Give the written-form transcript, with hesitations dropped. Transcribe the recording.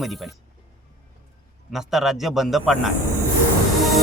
मध्ये पाहिजे, नसता राज्य बंद पडणार.